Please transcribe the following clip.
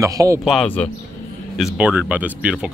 The whole plaza is bordered by this beautiful